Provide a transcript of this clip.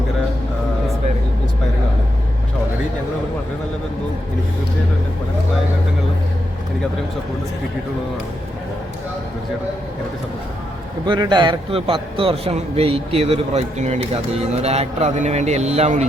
ഭയങ്കര ഇൻസ്പയറിംഗ് ആണ്. പക്ഷേ ഓൾറെഡി ഞങ്ങൾ തമ്മിൽ വളരെ നല്ല ബന്ധവും എനിക്ക് തീർച്ചയായിട്ടും എന്റെ പല നിർണായക ഘട്ടങ്ങളിലും എനിക്ക് അത്രയും സപ്പോർട്ട് കിട്ടിയിട്ടുള്ളതാണ്. അപ്പോൾ തീർച്ചയായിട്ടും ഇരട്ടി സന്തോഷം. ഇപ്പോൾ ഒരു ഡയറക്ടർ 10 വർഷം വെയിറ്റ് ചെയ്തൊരു പ്രോജക്റ്റിന് വേണ്ടി കാത്തിരിക്കുന്നു. ഒരു ആക്ടർ അതിന് വേണ്ടി എല്ലാം.